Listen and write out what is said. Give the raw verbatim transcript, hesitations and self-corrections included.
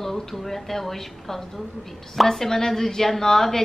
O tour até hoje por causa do vírus. Na semana do dia nove a